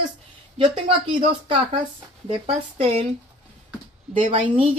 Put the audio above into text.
Yo tengo aquí dos cajas de pastel de vainilla.